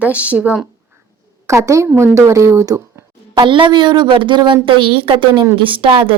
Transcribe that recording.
ಶಿವಂ ಕತೆ ಮುಂದುವರಿಯುವುದು. ಪಲ್ಲವಿಯವರು ಬರೆದಿರುವಂಥ ಈ ಕತೆ ನಿಮ್ಗಿಷ್ಟ ಆದಲ್ಲಿ.